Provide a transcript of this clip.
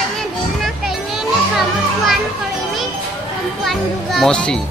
Kayaknya ini perempuan, kalau ini perempuan juga. Mosi.